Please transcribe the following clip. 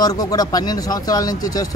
వరకు కూడా 12 సంవత్సరాల నుంచి చేస్తూ.